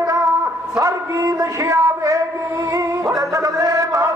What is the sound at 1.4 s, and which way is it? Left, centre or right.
Speech, right.